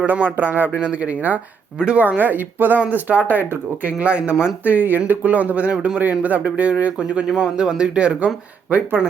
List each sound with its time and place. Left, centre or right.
0.0 s speech: right
3.9 s speech: centre
4.6 s speech: right